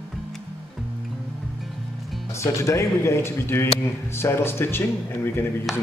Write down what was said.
So today we're going to be doing saddle stitching, and we're going to be using